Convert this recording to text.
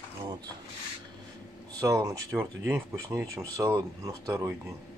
Вот. Сало на четвертый день вкуснее, чем сало на второй день.